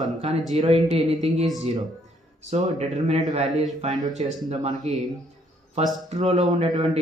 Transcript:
1, కానీ 0 into anything is 0. So determinant value find out చేస్తుందో మనకి ఫస్ట్ రోలో ఉండేటువంటి.